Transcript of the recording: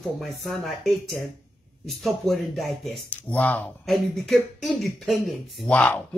For my son at age 10, he stopped wearing diapers. Wow. And he became independent. Wow.